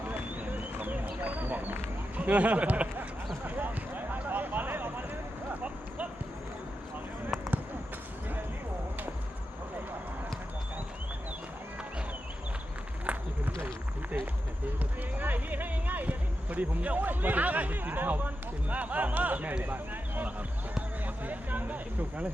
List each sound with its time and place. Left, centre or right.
0.1 s a sound: right
13.1 s run: right
15.2 s speech: right